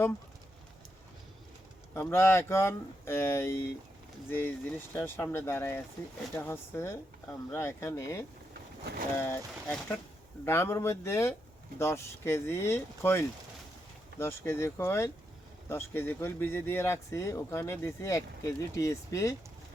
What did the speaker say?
আমরা এখন এই যে জিনিসটার সামনে দাঁড়ায় আছি, এটা হচ্ছে আমরা এখানে একটা ড্রামের মধ্যে 10 কেজি খৈল, 10 কেজি খৈল, 10 কেজি খৈল ভিজে দিয়ে রাখছি। ওখানে দিছি 1 কেজি টিএসপি।